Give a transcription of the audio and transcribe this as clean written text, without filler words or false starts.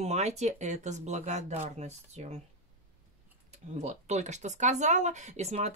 Принимайте это с благодарностью. Вот, только что сказала и смотрю.